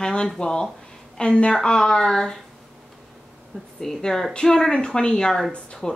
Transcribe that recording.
Highland wool, and there are, let's see, there are 220 yards total.